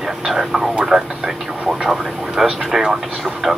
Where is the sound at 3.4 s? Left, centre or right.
Centre.